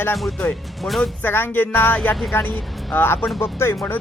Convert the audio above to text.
मिळतोय. मनोज जरांगेंना या ठिकाणी आपण बघतोय मनोज.